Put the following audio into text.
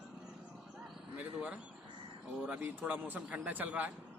मेरे द्वारा। और अभी थोड़ा मौसम ठंडा चल रहा है।